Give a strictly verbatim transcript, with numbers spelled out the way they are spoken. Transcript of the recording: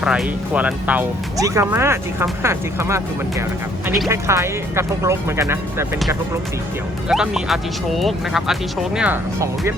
ไคร้ถั่วลันเตา จิคาม่าจิคาม่าจิคาม่าคือมันแก้วนะครับ อันนี้คล้ายๆกระทกลกเหมือนกันนะ แต่เป็นกระทกลกสีเขียว แล้วก็มีอาร์ติโชกนะครับ อาร์ติโชกเนี่ยของเวียด